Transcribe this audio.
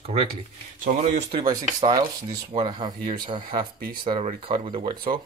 Correctly. So I'm going to use 3x6 tiles. This one I have here is a half piece that I already cut with the Wecksaw.